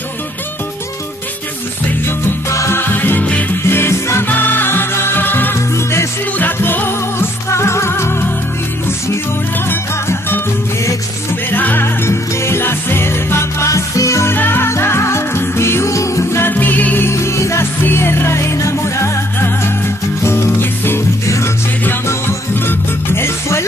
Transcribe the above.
Este es un sueño compadre, tres amada, desnuda costa ilusionada, exuberante la selva apasionada y una tímida sierra enamorada. Y es un derroche de amor, el suelo.